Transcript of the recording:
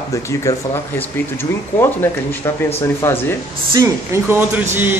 Aqui eu quero falar a respeito de um encontro, né, que a gente está pensando em fazer. Sim, um encontro de